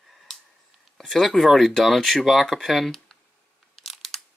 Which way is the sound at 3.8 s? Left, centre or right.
Centre.